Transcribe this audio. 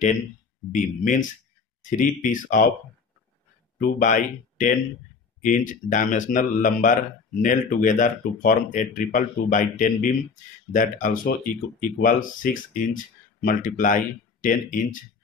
10 beam. Means 3 piece of 2 by 10 inch dimensional lumber nailed together to form a triple 2 by 10 beam that also equals 6 inch multiply 10 inch.